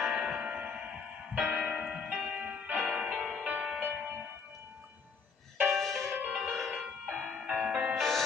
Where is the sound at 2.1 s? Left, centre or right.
Centre.